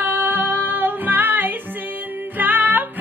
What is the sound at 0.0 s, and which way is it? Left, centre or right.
Music, right.